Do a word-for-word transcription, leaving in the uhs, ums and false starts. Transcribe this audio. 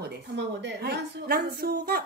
です。卵で、はい、卵巣卵巣が。